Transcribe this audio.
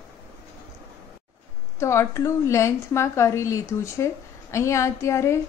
તો આટલું લેન્થમાં કરી લીધું છે. અહીંયા અત્યારે.